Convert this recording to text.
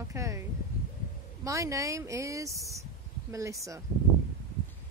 Okay. My name is Melissa.